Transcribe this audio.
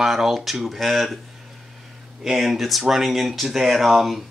All tube head, and it's running into that